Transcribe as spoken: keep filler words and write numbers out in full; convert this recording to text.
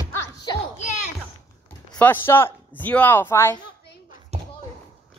Ah, shot. Yes. First shot, zero out of five. Not playing basketball with.